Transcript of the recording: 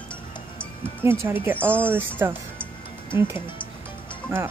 I'm gonna try to get all this stuff. Okay. Now,